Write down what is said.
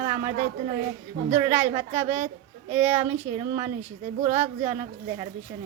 আমার দায়িত্ব নয়, দুটো ডাল ভাত খাবে, আমি সেরকম মানুষ চাই, বুড়ো হোক জোয়ান হোক দেখার বিষয় নেই।